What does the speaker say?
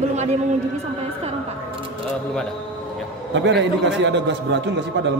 Belum ada yang mengunjungi sampai sekarang, Pak? Belum ada. Ya. Tapi ada indikasi ada gas beracun nggak sih, Pak, dalam?